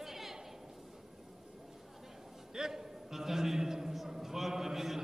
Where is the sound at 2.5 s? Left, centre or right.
Centre.